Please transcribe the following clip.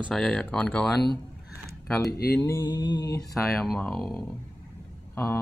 Saya ya kawan-kawan. Kali ini saya mau